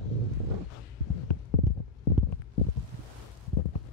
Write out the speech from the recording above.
(no speech)